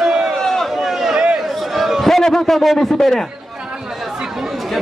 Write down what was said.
Só levanta a mão, MC Bené.